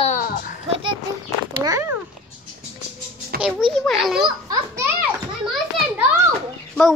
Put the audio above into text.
Put it No. Hey, we wanna. Up there. My mom said no. But.